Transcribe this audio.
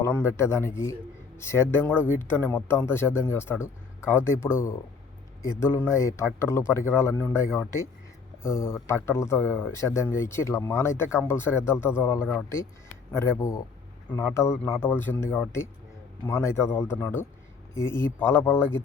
పొలం పెట్టేదానికి సేద్యం కూడా వీటితోనే మొత్తం అంతా సేద్యం చేస్తాడు. కాకపోతే ఇప్పుడు ఎద్దులు ఉన్నాయి, ట్రాక్టర్లు పరికరాలు అన్నీ ఉన్నాయి కాబట్టి ట్రాక్టర్లతో సేద్యం చేయించి ఇట్లా మానైతే కంపల్సరీ ఎద్దులతో తోలాలి కాబట్టి రేపు నాటవలసి ఉంది కాబట్టి మానైతే తోలుతున్నాడు. ఈ పాల పళ్ళ.